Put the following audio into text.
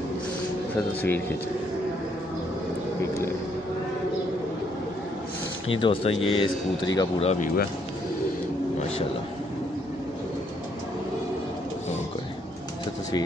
तस्वीर खींच। ये दोस्तों ये इस कबूतरी का पूरा व्यू है माशाल्लाह। तस्वीर।